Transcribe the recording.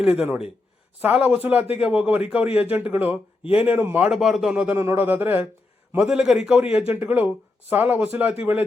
ಇಲ್ಲಿದೆ ನೋಡಿ. ಸಾಲ ವಸೂಲಾತಿಗೆ ಹೋಗುವ ರಿಕವರಿ ಏಜೆಂಟ್ಗಳು ಏನೇನು ಮಾಡಬಾರದು ಅನ್ನೋದನ್ನು ನೋಡೋದಾದರೆ, ಮೊದಲಿಗೆ ರಿಕವರಿ ಏಜೆಂಟ್ಗಳು ಸಾಲ ವಸೂಲಾತಿ ವೇಳೆ.